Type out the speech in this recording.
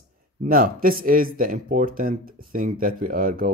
Now, this is the important thing that we are